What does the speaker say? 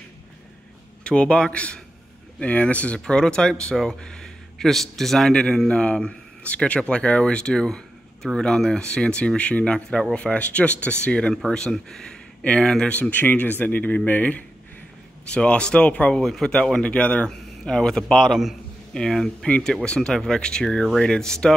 Toolbox, and this is a prototype, so just designed it in SketchUp like I always do, threw it on the CNC machine, knocked it out real fast just to see it in person. And there's some changes that need to be made. So I'll still probably put that one together with a bottom and paint it with some type of exterior rated stuff.